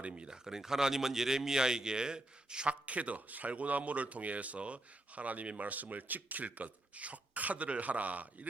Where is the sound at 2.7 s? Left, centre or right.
Right.